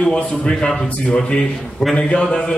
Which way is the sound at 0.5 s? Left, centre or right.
Centre.